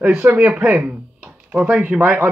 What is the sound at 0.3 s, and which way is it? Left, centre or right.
Speech, right.